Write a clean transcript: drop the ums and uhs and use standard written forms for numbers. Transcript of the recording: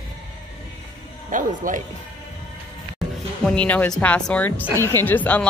That was light. When you know his password, so you can just unlock.